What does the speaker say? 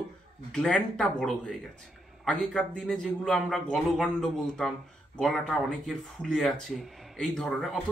গ্ল্যান্ডটা বড় হয়ে গেছে। আগেকার দিনে যেগুলো আমরা গলগণ্ড বলতাম, গলাটা অনেকের ফুলে আছে এই ধরনের, অত।